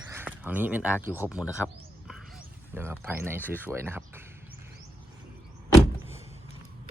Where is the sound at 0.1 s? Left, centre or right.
Centre.